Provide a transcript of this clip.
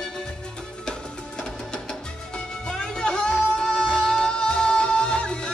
(no speech)